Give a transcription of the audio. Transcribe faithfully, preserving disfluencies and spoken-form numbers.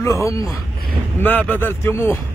لهم ما بذلتموه.